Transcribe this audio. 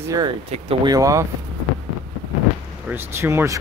Easier, you take the wheel off. There's two more